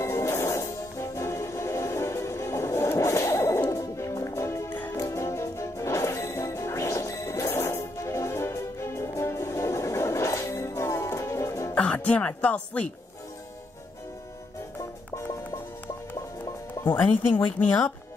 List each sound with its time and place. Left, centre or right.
0.0 s music: left
4.6 s music: left
4.9 s music: left
11.7 s speech: centre
17.6 s speech: left